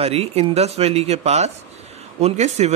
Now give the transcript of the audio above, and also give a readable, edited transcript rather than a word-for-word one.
हमारी Indus valley के पास उनके।